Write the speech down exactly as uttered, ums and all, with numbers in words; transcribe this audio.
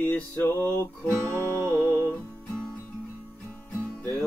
Is so cold. There.